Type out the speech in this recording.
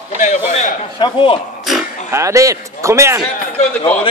Kom igen, jobba. Kör på! Härligt! Kom igen!